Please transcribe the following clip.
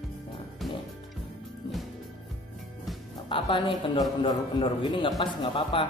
Nah, ini nggak apa-apa nih, kendor-kendor begini nggak pas, nggak apa-apa.